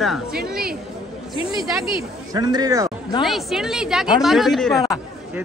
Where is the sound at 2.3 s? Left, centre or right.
Centre.